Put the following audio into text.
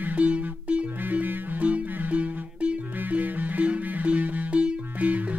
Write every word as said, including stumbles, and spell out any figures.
(no speech)